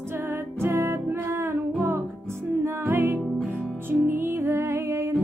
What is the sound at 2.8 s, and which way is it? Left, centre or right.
Music, right.